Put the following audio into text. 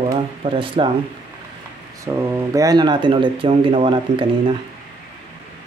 Parehas lang. So, gayahin lang natin ulit yung ginawa natin kanina.